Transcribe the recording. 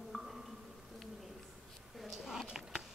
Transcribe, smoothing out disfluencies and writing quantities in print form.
Un arquitecto inglés, pero.